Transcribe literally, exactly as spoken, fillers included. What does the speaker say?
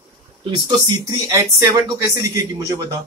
तो इसको सी three H seven को कैसे लिखेगी मुझे बता।